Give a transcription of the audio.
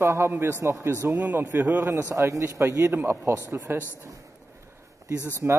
Haben wir es noch gesungen und wir hören es eigentlich bei jedem Apostelfest. Dieses